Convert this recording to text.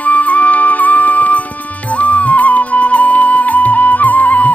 (no speech)